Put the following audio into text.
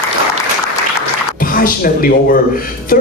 Passionately over